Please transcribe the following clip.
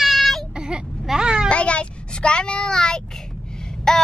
Bye. Bye guys. Subscribe and like.